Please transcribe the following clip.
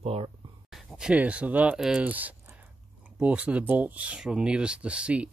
Part. Okay, so that is both of the bolts from nearest the seat.